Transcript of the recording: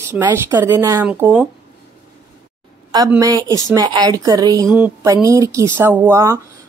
Smash कर देना है हमको। अब मैं इसमें ऐड कर रही हूँ पनीर किसा हुआ।